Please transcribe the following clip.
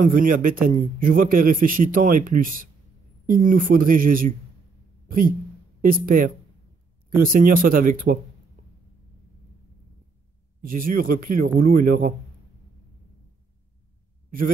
Venue à Béthanie, je vois qu'elle réfléchit tant et plus. Il nous faudrait Jésus. Prie, espère, que le Seigneur soit avec toi. Jésus replie le rouleau et le rend. Je vais.